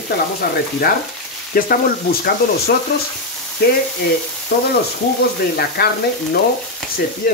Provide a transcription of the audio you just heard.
La vamos a retirar. ¿Qué estamos buscando nosotros? Que todos los jugos de la carne no se pierdan.